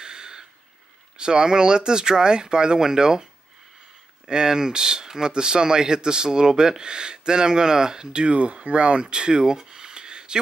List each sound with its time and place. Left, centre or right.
0.0 s a sound: centre
1.1 s speech: centre
4.3 s speech: centre
9.0 s speech: centre